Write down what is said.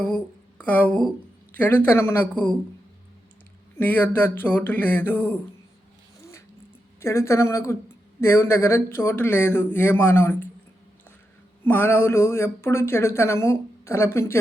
కావు. చెడుతనమునకు నీ యొద్ద చోటు లేదు. చెడుతనమునకు దేవుని దగ్గర చోటు లేదు ఏ మానవునికి. మానవులు ఎప్పుడు చెడుతనము తలపించే.